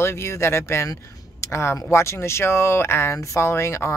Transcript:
Of you that have been watching the show and following on.